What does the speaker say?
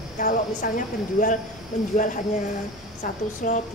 Kalau misalnya penjual menjual hanya satu slop,